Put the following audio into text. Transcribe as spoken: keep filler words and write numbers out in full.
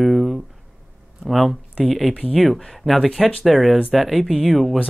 well, the A P U. Now the catch there is that A P U was